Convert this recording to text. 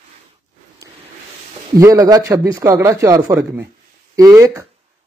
ये लगा 26 का आंकड़ा 4 फर्क में, 1।